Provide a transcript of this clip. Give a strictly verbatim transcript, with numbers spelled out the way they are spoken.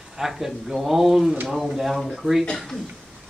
I could go on and on down the Creek.